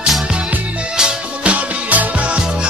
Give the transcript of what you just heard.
I'm a warrior.